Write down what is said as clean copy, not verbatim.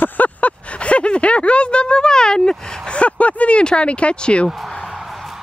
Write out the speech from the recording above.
And there goes number one. I wasn't even trying to catch you.